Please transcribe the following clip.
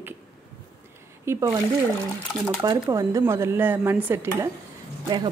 இப்போ வந்து நம்ம பருப்பை வந்து முதல்ல மண் சட்டியில் வேக.